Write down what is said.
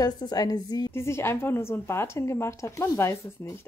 Ist es eine Sie, die sich einfach nur so ein Bart hingemacht hat? Man weiß es nicht.